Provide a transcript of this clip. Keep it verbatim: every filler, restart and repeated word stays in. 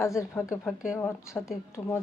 কাজের ফাঁকে ফাঁকে ওর সাথে একটু মজা।